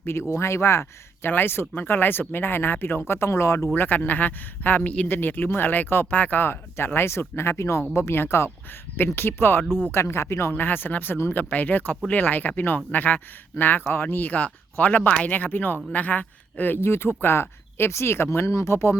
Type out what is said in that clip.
วิดีโอให้ว่าจะไลฟ์สดมันก็ไลฟ์สดไม่ได้นะคะพี่น้องก็ต้องรอดูแล้วกันนะคะถ้ามีอินเทอร์เน็ตหรือเมื่ออะไรก็ป้าก็จะไลฟ์สดนะคะพี่น้องบ่เป็นหยังก็เป็นคลิปก็ดูกันค่ะพี่น้องนะคะ สนับสนุนกันไปเด้อขอบคุณหลายๆค่ะพี่น้องนะคะนะก็นี่ก็ขอระบายนะคะพี่น้องนะคะYouTube กับ FC ก็เหมือนพ่อ